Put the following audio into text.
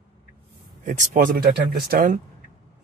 It's possible to attempt this turn.